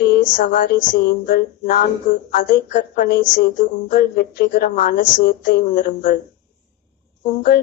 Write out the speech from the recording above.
சவாரி செய்யுங்கள். 4. அதைக் கற்பனை செய்து உங்கள் வெற்றிகரமான சுயத்தை உணருங்கள். உங்கள்.